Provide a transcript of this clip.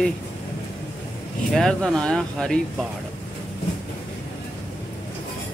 शैह्र दा नांऽ ऐ हरिपाड़।